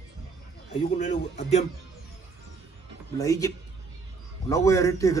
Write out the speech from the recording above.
Ayuk lueel adhiëm. Bï la Egypt. Ku la wɛɛr ë tek.